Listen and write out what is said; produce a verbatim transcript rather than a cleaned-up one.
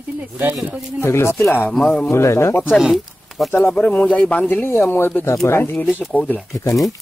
ନଥିଲା। ମୁଁ ପଚାରିଲି, ପଚାରିଲା ପରେ ମୁଁ ଯାଇ ବାନ୍ଧିଲି। ମୁଁ ଏବେ ଯିବି ବାନ୍ଧିବି ବୋଲି ସେ କହୁଥିଲା। ଏখানে।